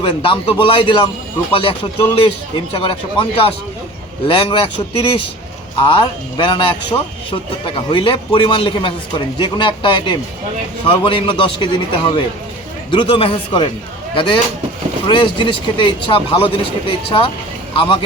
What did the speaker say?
দাম তো বলাই দিলাম, রূপালি 140, হিমসাগর 150, ল্যাংড়া 130 আর ব্যানানা 170 টাকা। হইলে পরিমাণ লিখে মেসেজ করেন। যে কোনো একটা আইটেম সর্বনিম্ন 10 কেজি নিতে হবে। দ্রুত মেসেজ করেন। যাদের ফ্রেশ জিনিস খেতে ইচ্ছা, ভালো জিনিস খেতে ইচ্ছা, আমাকে।